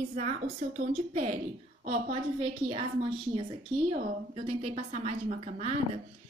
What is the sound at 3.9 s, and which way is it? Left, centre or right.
A woman's voice, right.